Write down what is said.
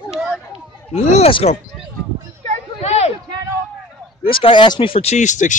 Let's go. This guy asked me for cheese sticks.